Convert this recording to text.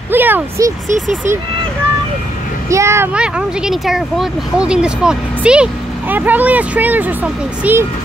Look at that one. See, see, see, see. Yeah, my arms are getting tired of holding this phone. See? It probably has trailers or something. See?